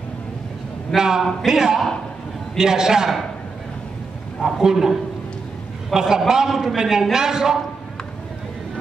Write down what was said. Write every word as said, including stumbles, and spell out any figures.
Na pia biashara hakuna, kwa sababu tumenyanyaswa.